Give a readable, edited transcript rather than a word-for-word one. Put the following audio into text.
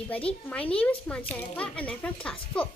Everybody, my name is Mansa and I'm from class 4.